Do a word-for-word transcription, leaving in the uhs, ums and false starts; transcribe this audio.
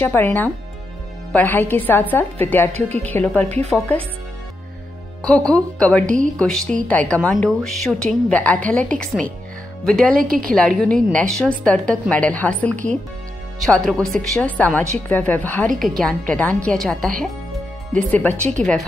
परिणाम, पढ़ाई के साथ साथ विद्यार्थियों के खेलों पर भी फोकस। खो खो, कबड्डी, कुश्ती, ताइक्वांडो, शूटिंग व एथलेटिक्स में विद्यालय के खिलाड़ियों ने नेशनल स्तर तक मेडल हासिल किए। छात्रों को शिक्षा, सामाजिक व व्यवहारिक ज्ञान प्रदान किया जाता है, जिससे बच्चे की व्यवहार।